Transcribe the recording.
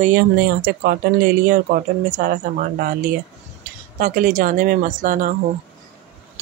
ये हमने यहाँ से कॉटन ले लिया और कॉटन में सारा सामान डाल लिया ताकि ले जाने में मसला ना हो।